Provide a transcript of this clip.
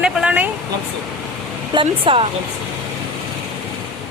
என்ன பழம்னே? பிளம்ஸா?